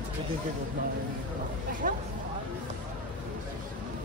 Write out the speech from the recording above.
Dat denk ik ook maar.